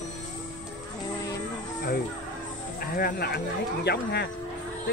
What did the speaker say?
Theo em không? Ừ. À, anh là anh thấy cũng giống ha.